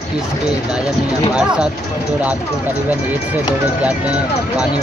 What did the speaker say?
इसके राजा मियाँ पार्षद जो रात को करीबन 1 से 2 बज जाते हैं पानी।